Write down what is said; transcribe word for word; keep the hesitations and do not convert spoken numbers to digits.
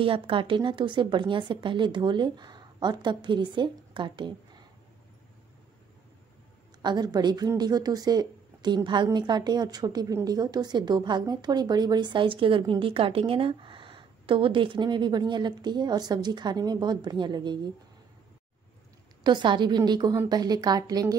आप काटें ना तो उसे बढ़िया से पहले धो लें और तब फिर इसे काटें। अगर बड़ी भिंडी हो तो उसे तीन भाग में काटें और छोटी भिंडी हो तो उसे दो भाग में। थोड़ी बड़ी बड़ी साइज़ की अगर भिंडी काटेंगे ना तो वो देखने में भी बढ़िया लगती है और सब्जी खाने में बहुत बढ़िया लगेगी। तो सारी भिंडी को हम पहले काट लेंगे।